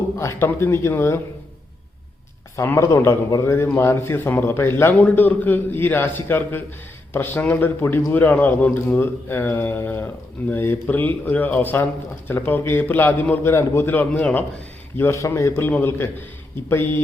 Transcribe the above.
അഷ്ടമത്തിൽ നിൽക്കുന്നത് സമ്മർദ്ദം ഉണ്ടാക്കും, വളരെയധികം മാനസിക സമ്മർദ്ദം. അപ്പോൾ എല്ലാം കൂടിയിട്ട് ഇവർക്ക് ഈ രാശിക്കാർക്ക് പ്രശ്നങ്ങളുടെ ഒരു പൊടിപൂരമാണ് നടന്നുകൊണ്ടിരുന്നത്. ഏപ്രിൽ ഒരു അവസാനം, ചിലപ്പോൾ അവർക്ക് ഏപ്രിൽ ആദ്യം മുതൽക്ക് ഒരു അനുഭവത്തിൽ വന്ന് കാണാം. ഈ വർഷം ഏപ്രിൽ മുതൽക്ക് ഇപ്പം ഈ